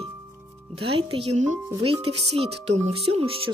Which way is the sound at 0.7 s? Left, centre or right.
Right.